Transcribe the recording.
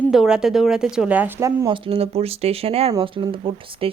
দৌড়াতে দৌড়াতে চলে আসলাম মসলন্দপুর স্টেশনে। আর মসলন্দপুর